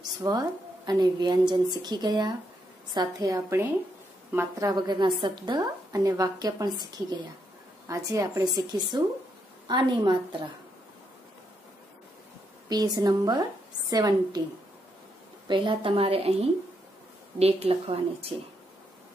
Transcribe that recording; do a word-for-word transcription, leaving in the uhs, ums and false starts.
સ્વર અને વ્યંજન શીખી ગયા, સાથે આપણે માત્રા વગરના શબ્દ અને વાક્ય પણ શીખી ગયા. આજે આપણે શીખીશું આની માત્રા. Page number seventeen. પહેલા તમારે અહીં ડેટ લખવાની છે.